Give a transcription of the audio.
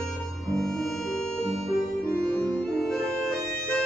(no speech)